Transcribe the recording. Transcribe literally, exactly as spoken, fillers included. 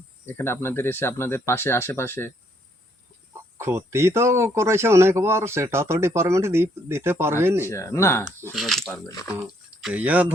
এখানে আপনাদের এসে আপনাদের পাশে আশেপাশে? ক্ষতি তো করেছে অনেকবার, সেটা তো ডিপার্টমেন্ট দিতে পারবে না। আচ্ছা, না, সেটা তো পারবে না। হ্যাঁ, এই।